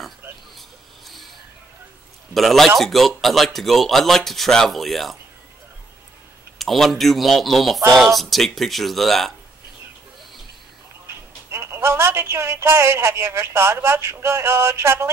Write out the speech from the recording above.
But I like to go. I'd like to go. I'd like to travel. Yeah. I want to do Multnomah Falls and take pictures of that. Well, now that you're retired, have you ever thought about traveling?